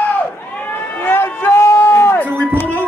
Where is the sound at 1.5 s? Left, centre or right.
Left.